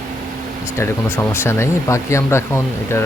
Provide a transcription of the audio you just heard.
স্টার্টের কোনো সমস্যা নেই। বাকি আমরা এখন এটার